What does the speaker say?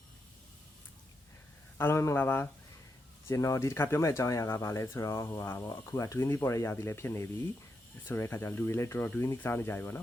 အားလုံးပဲမင်္ဂလာပါ။ကျွန်တော်ဒီတစ်ခါပြောမယ့်အကြောင်းအရာကဘာလဲဆိုတော့ဟိုဟာပေါ့အခုကဒူးရင်းသီးပေါ်တဲ့ရာသီလည်းဖြစ်နေပြီဆိုတဲ့အခါကျလူတွေလည်းတော်တော်ဒူးရင်းသီးစားနေကြပြီပေါ့နော်။